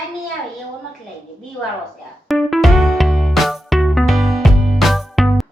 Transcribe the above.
નહીં આવે એવો નથી લઈ ગયો, બી વાળો છે આ.